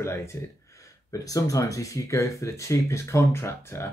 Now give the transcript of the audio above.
Related. But sometimes if you go for the cheapest contractor,